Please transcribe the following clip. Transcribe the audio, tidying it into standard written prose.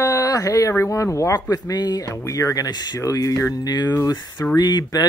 Hey everyone, walk with me and we are going to show you your new 3-bedroom.